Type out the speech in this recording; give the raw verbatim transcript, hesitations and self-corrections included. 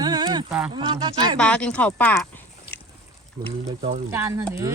กินปลา จีปลากินข้าวป่า มันมีใบตองอีก จานเท่านี้